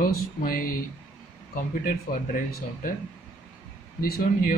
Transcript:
Browse my computer for drive software. This one here.